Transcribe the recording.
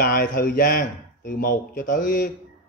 Dài thời gian từ 1 cho tới.